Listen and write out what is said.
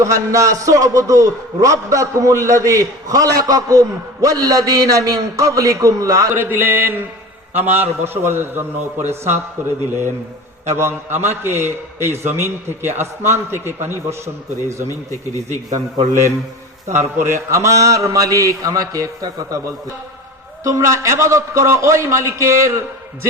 আইয়ুহান-নাসু উবুদু রাব্বাকুমুল্লাযী খালাকাকুম ওয়াল্লাযীনা মিন ক্বাবলিকুম করে দিলেন, আমার বসবাসের জন্য উপরে ছাদ করে দিলেন এবং আমাকে এই জমিন থেকে, আসমান থেকে পানি বর্ষণ করে এই জমিন থেকে রিজিক দান করলেন। তারপরে আমার মালিক আমাকে একটা কথা বলতে, তোমরা ইবাদত করো ওই মালিকের যে।